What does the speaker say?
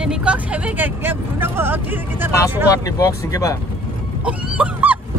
Ni kok sebe ke buno bo kisa. Password ni box hingke ba.